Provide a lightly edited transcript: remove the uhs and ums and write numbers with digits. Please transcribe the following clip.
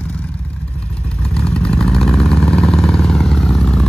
(no speech)